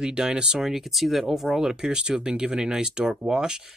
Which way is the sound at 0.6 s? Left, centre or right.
Centre.